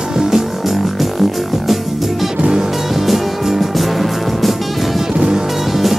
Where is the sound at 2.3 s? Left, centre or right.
Right.